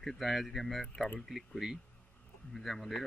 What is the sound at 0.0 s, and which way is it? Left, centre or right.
Speech, centre.